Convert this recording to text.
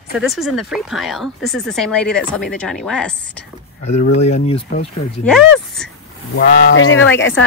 So this was in the free pile. This is the same lady that sold me the Johnny West. Are there really unused postcards in here? Yes. Wow. There's even like, I saw